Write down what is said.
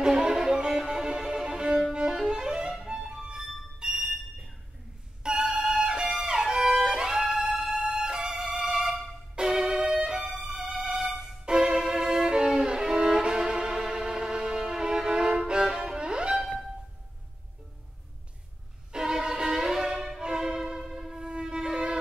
(no speech)